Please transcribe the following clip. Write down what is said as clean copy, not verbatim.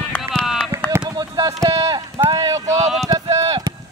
横持ち出して、前横持ち出す。